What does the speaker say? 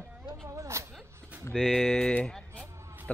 De.